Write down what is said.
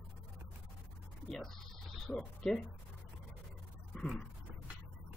Yes, okay.